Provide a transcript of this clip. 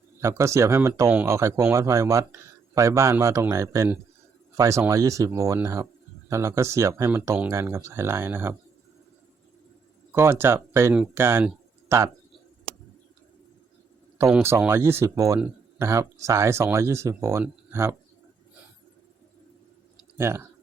แล้วก็เสียบให้มันตรง เอาไขควงวัดไฟวัดไฟบ้านว่าตรงไหนเป็น ไฟ 220 โวลต์นะครับ แล้วเราก็เสียบให้มันตรงกันกับสายไลน์นะครับ ก็จะเป็นการตัด ตรง 220 โวลต์นะครับ สาย 220 โวลต์นะครับ เนี่ย